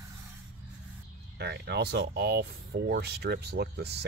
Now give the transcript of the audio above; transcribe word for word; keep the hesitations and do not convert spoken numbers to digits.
All right, and also all four strips look the same.